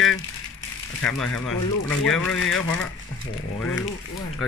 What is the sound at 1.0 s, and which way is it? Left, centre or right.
Speech, centre.